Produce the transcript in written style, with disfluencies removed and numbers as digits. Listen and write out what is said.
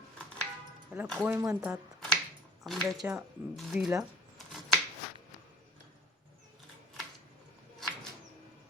याला कोय म्हणतात आंब्याच्या बीला.